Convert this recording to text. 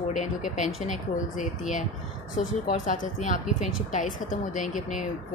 हैं जो कि पेंशन एक्रूअल्स देती है। सोशल कॉस्ट आ जाती हैं, आपकी फ्रेंडशिप टाइज ख़त्म हो जाएंगी अपने।